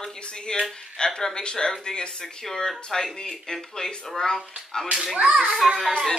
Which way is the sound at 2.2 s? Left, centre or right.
Centre.